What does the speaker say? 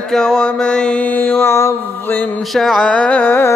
ومن يعظم شعائر.